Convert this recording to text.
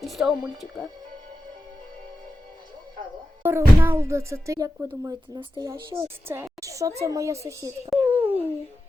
Із того мультика. Роналдо, це ти? Як ви думаєте, настоящий? Ось це? Що це моя сусідка?